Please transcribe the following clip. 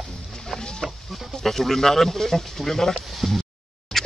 តោះជប់លៀងដែរជប់លៀងដែរ។